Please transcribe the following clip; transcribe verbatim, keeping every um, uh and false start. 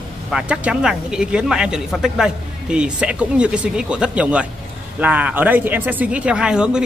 Và chắc chắn rằng những cái ý kiến mà em chuẩn bị phân tích đây thì sẽ cũng như cái suy nghĩ của rất nhiều người. Là ở đây thì em sẽ suy nghĩ theo hai hướng quý vị.